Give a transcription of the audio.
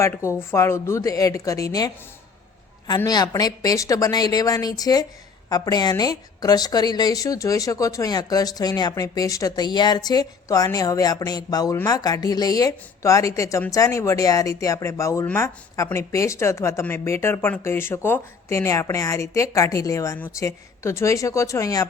વાટકો હુંફાળું દૂધ એડ કરીને આને આપણે પેસ્ટ બનાવી લેવાની છે. આપણે આને ક્રશ કરી લઈશું. જોઈ શકો છો, અહીંયા ક્રશ થઈને આપણી પેસ્ટ તૈયાર છે. તો આને હવે આપણે એક બાઉલમાં કાઢી લઈએ. તો આ રીતે ચમચાની વડે આ રીતે આપણે બાઉલમાં આપણી પેસ્ટ અથવા તમે બેટર પણ કહી શકો, તેને આપણે આ રીતે કાઢી લેવાનું છે. તો જોઈ શકો છો, અહીંયા.